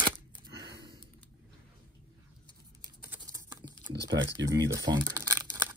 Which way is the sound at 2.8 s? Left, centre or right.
Centre.